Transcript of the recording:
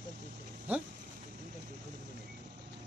হ্যাঁ।